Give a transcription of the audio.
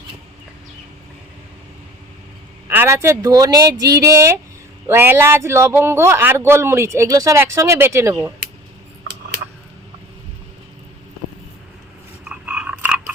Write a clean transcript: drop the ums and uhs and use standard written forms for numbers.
আর আছে ধনে, জিরে, এলাচ, লবঙ্গ আর গোলমরিচ, এগুলো সব একসঙ্গে বেটে নেব।